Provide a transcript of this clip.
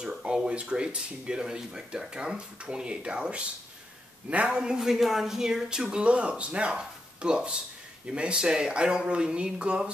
Are always great. You can get them at evike.com for $28. Now moving on here to gloves. Now, gloves. You may say, I don't really need gloves.